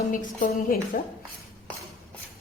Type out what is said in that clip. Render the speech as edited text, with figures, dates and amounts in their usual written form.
Mix करून घ्यायचं.